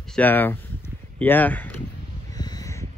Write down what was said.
So, yeah.